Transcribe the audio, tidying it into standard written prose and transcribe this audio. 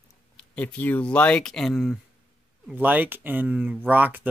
If you like and rock the